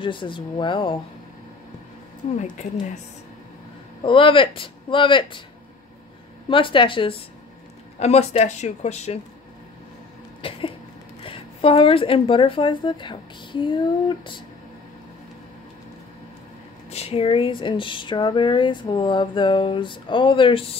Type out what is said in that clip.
As well. Oh my goodness. Love it. Love it. Mustaches. I must ask you a question. Flowers and butterflies. Look how cute. Cherries and strawberries. Love those. Oh, they're